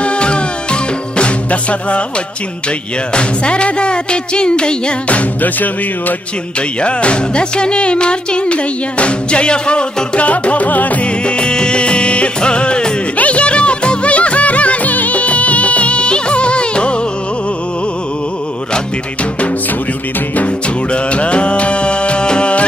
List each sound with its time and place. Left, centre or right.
0.0 s music: left
3.1 s music: left
5.0 s music: left
6.8 s music: left
11.1 s music: left
20.3 s music: left